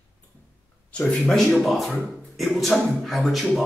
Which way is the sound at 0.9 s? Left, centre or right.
Centre.